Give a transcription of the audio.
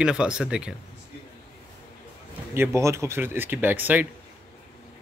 नफासत देखें, ये बहुत खूबसूरत इसकी बैक साइड।